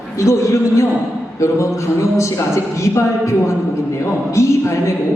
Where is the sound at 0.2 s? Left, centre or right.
Left.